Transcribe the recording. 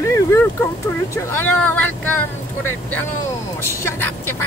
Welcome to the channel. Hello, welcome to the channel. Shut up.